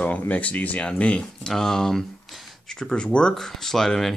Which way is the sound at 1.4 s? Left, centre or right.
Centre.